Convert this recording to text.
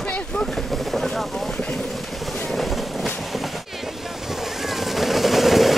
Facebook.